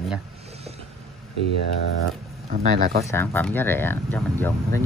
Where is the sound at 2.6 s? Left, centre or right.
Right.